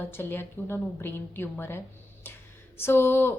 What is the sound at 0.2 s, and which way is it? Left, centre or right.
A woman's voice, left.